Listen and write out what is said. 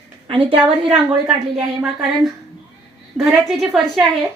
आणि त्यावर ही रांगोळी काढलेली आहे. कारण घरातली जी फरशी आहे.